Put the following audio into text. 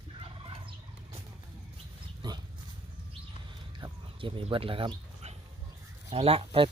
นี่ครับเก็บไปเบิดแล้วครับ เอาละไป